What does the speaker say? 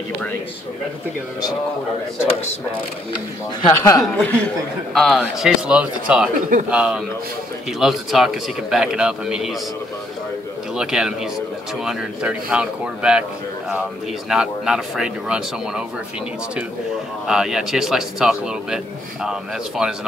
He brings. I don't think I've ever seen a quarterback talk smack like that. What do you think? Chase loves to talk. He loves to talk because he can back it up. I mean, you look at him, he's a 230-pound quarterback. He's not afraid to run someone over if he needs to. Yeah, Chase likes to talk a little bit. That's fun as an